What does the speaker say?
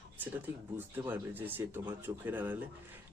সেটা ঠিক বুঝতে পারবে যে সে তোমার চোখের আড়ালে।